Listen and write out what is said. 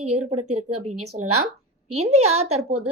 ஏற்படுத்தியிருக்கு அப்படின்னு சொல்லலாம். இந்தியா தற்போது